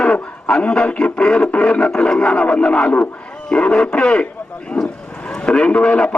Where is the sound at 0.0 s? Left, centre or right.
Centre.